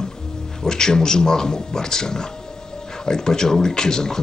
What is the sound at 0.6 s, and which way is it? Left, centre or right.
Speech, left.